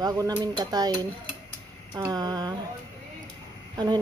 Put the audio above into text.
Bago namin katayin, anuhin.